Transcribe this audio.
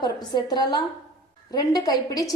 பருப்பு சேர்த்துடலாம். 2 கைப்பிடி.